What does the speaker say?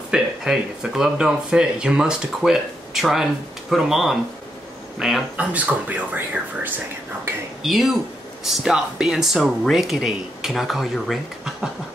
Fit. Hey, if the glove don't fit, you must quit trying to put them on, man. I'm just gonna be over here for a second, okay? You stop being so rickety. Can I call you Rick?